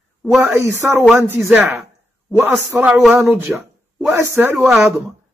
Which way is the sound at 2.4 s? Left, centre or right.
Right.